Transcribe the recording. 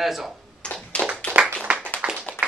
So.